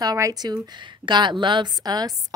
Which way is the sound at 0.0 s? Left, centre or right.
Right.